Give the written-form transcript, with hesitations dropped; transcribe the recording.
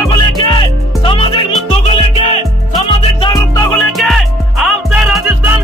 को लेके, सामाजिक मुद्दों को लेके, सामाजिक जागरूकता को लेके, आप चाहे राजस्थान।